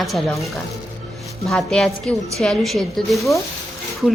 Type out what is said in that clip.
কাঁচা লঙ্কা। ভাতে আজকে উচ্ছে আলু সেদ্ধ দেবো।